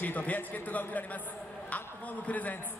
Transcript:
ートペアチケットが贈られます。アットホーム presents。